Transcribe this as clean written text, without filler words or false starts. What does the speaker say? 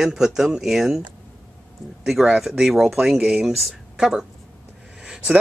And put them in the role-playing games cover. So